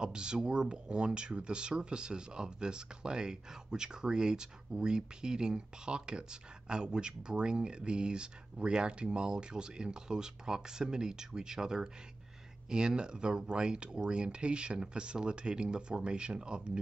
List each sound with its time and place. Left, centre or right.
0.0 s speech: right